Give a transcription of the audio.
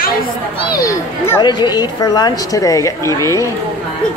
What did you eat for lunch today, Evie? We